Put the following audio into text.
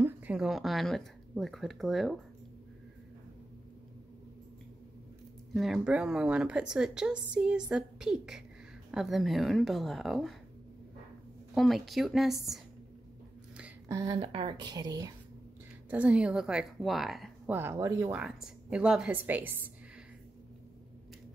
Can go on with liquid glue. And our broom we want to put so it just sees the peak of the moon below. Oh my cuteness. And our kitty. Doesn't he look like what? Wow, what do you want? I love his face.